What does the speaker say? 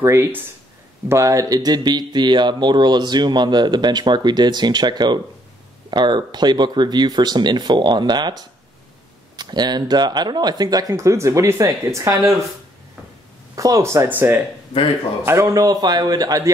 Great, but it did beat the Motorola Xoom on the benchmark we did, so you can check out our playbook review for some info on that. And I don't know, I think that concludes it. What do you think? It's kind of close, I'd say. Very close. I don't know if I would... The